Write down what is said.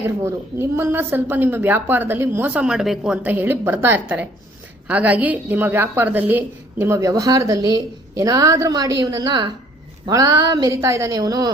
ಆಗಿರ್ಬೋದು, ನಿಮ್ಮನ್ನು ಸ್ವಲ್ಪ ನಿಮ್ಮ ವ್ಯಾಪಾರದಲ್ಲಿ ಮೋಸ ಮಾಡಬೇಕು ಅಂತ ಹೇಳಿ ಬರ್ತಾ ಇರ್ತಾರೆ. ಹಾಗಾಗಿ ನಿಮ್ಮ ವ್ಯಾಪಾರದಲ್ಲಿ, ನಿಮ್ಮ ವ್ಯವಹಾರದಲ್ಲಿ ಏನಾದರೂ ಮಾಡಿ ಇವನನ್ನು ಭಾಳ ಮೆರಿತಾ ಇದ್ದಾನೆ ಇವನು.